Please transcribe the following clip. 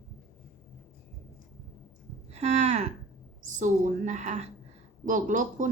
5 0 นะคะ บวกลบคูณ